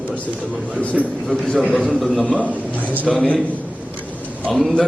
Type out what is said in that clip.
Percent అమ్మా. 57% ఉందమ్మా. కానీ అందరి.